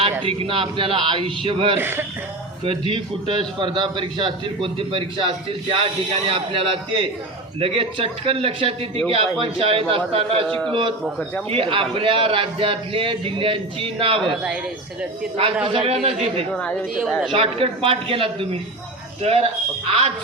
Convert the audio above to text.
ट्रिकनं आपल्याला आयुष्यभर कधी कुठं स्पर्धा परीक्षा असतील, कोणती परीक्षा असतील, त्या ठिकाणी आपल्याला ते लगेच चटकन लक्षात येते की आपण शाळेत असताना शिकलो की आपल्या राज्यातले जिल्ह्यांची नावं. काल तर सगळ्यांनाच येते, शॉर्टकट पाठ केलात तुम्ही तर आज.